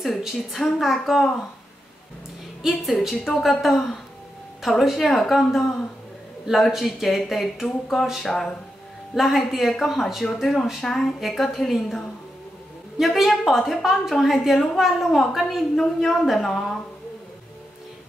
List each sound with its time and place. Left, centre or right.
0.0 s a woman's voice: centre
2.6 s a woman's voice: centre
5.0 s speech: centre
5.3 s a woman's voice: centre
6.7 s a woman's voice: centre
10.4 s a woman's voice: centre
13.0 s a woman's voice: centre